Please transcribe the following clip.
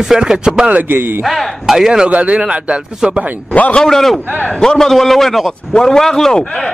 Feerka Jabaan la geeyey ayaan ogaaday inaan cadaalad ka soo baxayn. Waar qawdhanow, goormaad wallaweyn noqotay? War waaqlow.